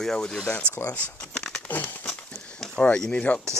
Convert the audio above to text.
Yeah, with your dance class. All right, you need help to